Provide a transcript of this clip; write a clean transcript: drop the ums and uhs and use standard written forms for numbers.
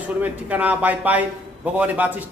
শোরুমের ঠিকানা বাইপাইল ভগবানী বাস।